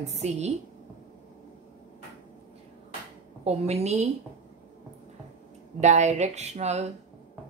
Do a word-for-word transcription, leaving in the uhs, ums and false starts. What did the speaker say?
See, omni directional.